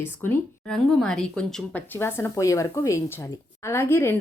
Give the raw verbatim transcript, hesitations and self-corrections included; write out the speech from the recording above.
వేసుకుని రంగు మారి కొంచెం పచ్చివాసన పోయే వరకు వేయించాలి. అలాగే రెండు.